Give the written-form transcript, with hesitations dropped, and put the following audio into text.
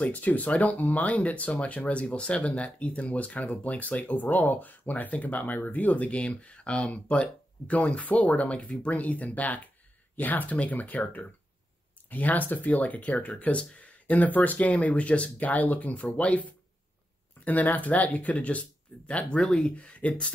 Slates too. So I don't mind it so much in Resident Evil 7 that Ethan was kind of a blank slate overall when I think about my review of the game. But going forward, I'm like, if you bring Ethan back, you have to make him a character. He has to feel like a character, because in the first game, it was just guy looking for wife. And then after that, you could have just, that really, it